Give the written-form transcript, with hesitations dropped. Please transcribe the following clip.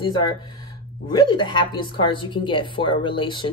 These are really the happiest cards you can get for a relationship.